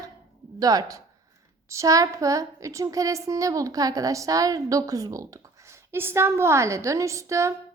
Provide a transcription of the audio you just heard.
4 çarpı 3'ün karesini ne bulduk arkadaşlar? 9 bulduk. İşlem bu hale dönüştü.